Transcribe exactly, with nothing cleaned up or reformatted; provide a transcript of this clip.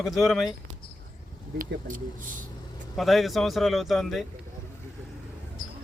దూరమై పదహైదు సంవత్సరాలు అవుతోంది.